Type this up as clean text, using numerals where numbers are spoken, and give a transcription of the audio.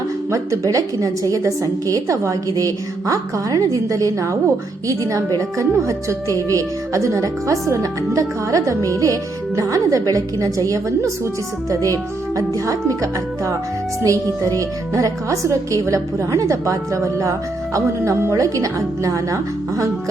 ಮತ್ತು ಬೆಳಕಿನ ಜಯದ ಸಂಕೇತವಾಗಿದೆ. ಆ ಕಾರಣದಿಂದಲೇ ನಾವು ಈ ದಿನ ಬೆಳಕನ್ನು ಹಚ್ಚುತ್ತೇವೆ. ಅದು ನರಕಾಸುರನ ಅಂಧಕಾರದ ಮೇಲೆ ಜ್ಞಾನದ ಬೆಳಕಿನ ಜಯವನ್ನು ಸೂಚಿಸುತ್ತದೆ. ಆಧ್ಯಾತ್ಮಿಕ ಅರ್ಥ. ಸ್ನೇಹಿತರೆ, ನರಕಾಸುರ ಕೇವಲ ಪುರಾಣದ ಪಾತ್ರವಲ್ಲ. ಅವನು ನಮ್ಮೊಳಗಿನ ಅಜ್ಞಾನ, ಅಹಂಕಾರ.